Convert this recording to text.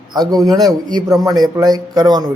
અગાઉ જણાવ્યું એ પ્રમાણે એપ્લાય કરવાનું.